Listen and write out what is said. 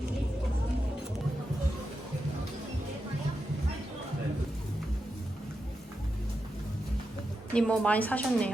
님 뭐 많이 사셨네요.